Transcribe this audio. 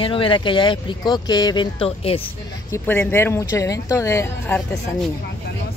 ¿Verdad? Que ya explicó qué evento es. Aquí pueden ver muchos eventos de artesanía.